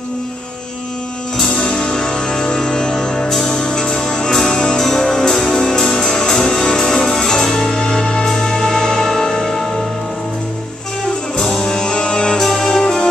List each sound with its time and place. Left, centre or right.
1.4 s music: left
11.3 s music: centre